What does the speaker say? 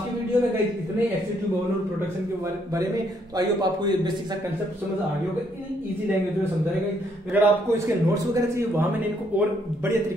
Video में guys इतने ex situ bubble protection के बारे में, तो I hope आपको ये बेसिक सा कंसेप्ट समझ आ गया होगा, इन इजी लैंग्वेज में समझाएगा। अगर आपको इसके नोट्स वगैरह चाहिए वहां मैंने इनको और बढ़िया तरीके।